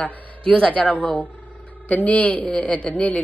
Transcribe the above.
ဒီဥစ္စာကြတော့မဟုတ်ဘူး။တနေ့တနေ့လေ။